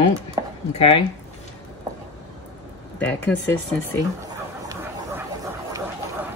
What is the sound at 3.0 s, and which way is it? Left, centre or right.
Speech, centre.